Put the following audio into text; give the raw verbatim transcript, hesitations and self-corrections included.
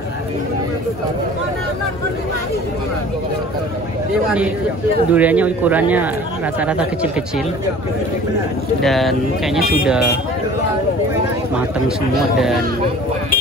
Ini duriannya ukurannya rata-rata kecil-kecil dan kayaknya sudah matang semua dan.